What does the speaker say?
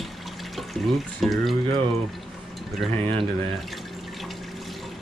Oops, here we go. Better hang on to that.